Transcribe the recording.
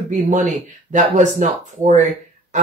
Be money that was not for.